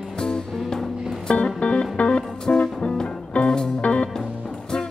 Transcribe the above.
(no speech)